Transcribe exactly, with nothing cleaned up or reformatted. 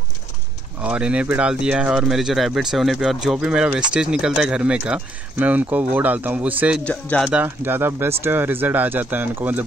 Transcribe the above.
और इन्हें भी डाल दिया है। और मेरे जो रैबिट्स हैं उन्हें भी, और जो भी मेरा वेस्टेज निकलता है घर में का, मैं उनको वो डालता हूँ। उससे ज़्यादा ज़्यादा बेस्ट रिजल्ट आ जाता है उनको, मतलब।